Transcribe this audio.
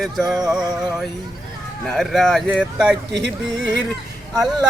জয়। নারায়ে তাকবীর, আল্লাহ।